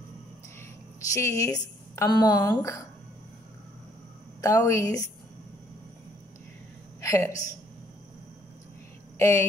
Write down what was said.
She is a monk, Taoist, hers. A.